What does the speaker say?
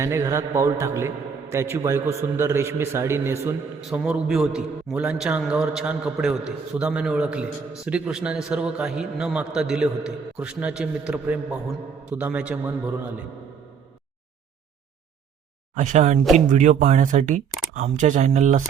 त्याने घरात पाऊल टाकले. त्याची बायको सुंदर रेशमी साडी नेसून समोर उभी होती. मुलांच्या अंगावर छान कपडे होते. सुदाम्याने ओळखले, श्रीकृष्णाने सर्व काही न मागता दिले होते. कृष्णाचे मित्रप्रेम पाहून सुदाम्याचे मन भरून आले. अशा आणखीन व्हिडिओ पाहण्यासाठी आमच्या चॅनलला.